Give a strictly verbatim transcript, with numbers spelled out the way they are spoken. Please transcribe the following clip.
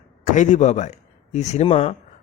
ఖైదీ బాబాయ్ ఈ సినిమా.